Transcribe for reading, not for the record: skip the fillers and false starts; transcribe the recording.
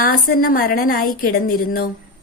ആസന്ന മരണനായി കിടന്നിരുന്നു.